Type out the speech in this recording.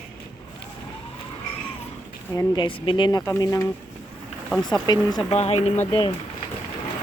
Ayan guys, bili na kami ng pangsapin sa bahay ni Mother.